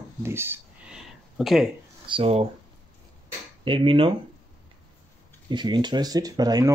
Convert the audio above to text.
This. Okay, so let me know if you're interested, but I know.